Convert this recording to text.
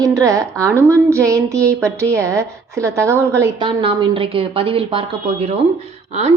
அனுமன் ஜெயந்தியை பற்றிய சில தகவல்களைத்தான் நாம் இன்றைக்கு பதிவில் பார்க்க போகிறோம்.